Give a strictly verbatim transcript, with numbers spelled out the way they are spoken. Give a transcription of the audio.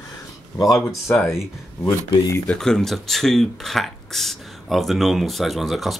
What I would say would be the equivalent of two packs of the normal size ones that cost.